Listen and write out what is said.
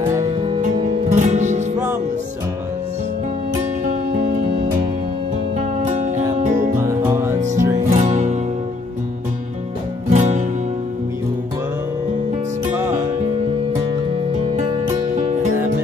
She's from the stars and pulled my heartstrings. We were worlds apart, and that